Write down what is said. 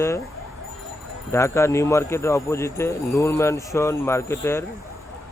Dhaka new মার্কেটের অপোজিটে নূর mansion মার্কেটের।